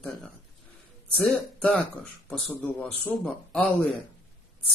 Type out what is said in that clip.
Ради. Це також посадова особа, але